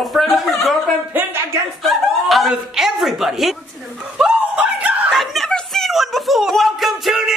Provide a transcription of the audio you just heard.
Girlfriend, your girlfriend pinned against the wall. Out of everybody. Oh my God! I've never seen one before! Welcome to